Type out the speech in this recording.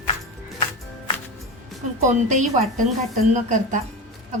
पण कोणतेही वाटण घाटण न करता.